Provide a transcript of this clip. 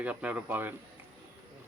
আপনারা পাবেন।